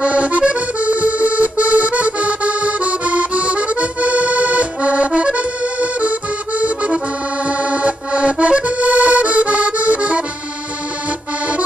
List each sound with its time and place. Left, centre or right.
0.0 s accordion: right